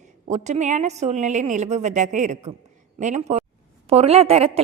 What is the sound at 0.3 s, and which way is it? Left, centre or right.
A woman's voice, right.